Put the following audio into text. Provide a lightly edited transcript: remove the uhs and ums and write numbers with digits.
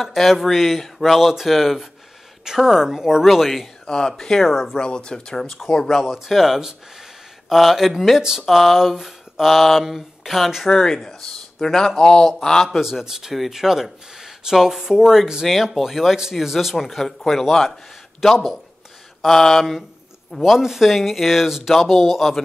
Every relative term, or really pair of relative terms, correlatives, admits of contrariness. They're not all opposites to each other. So, for example, he likes to use this one quite a lot, double. One thing is double of